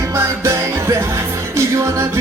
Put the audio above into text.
My baby, if you wanna be.